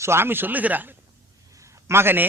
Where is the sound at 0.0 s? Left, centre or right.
Right.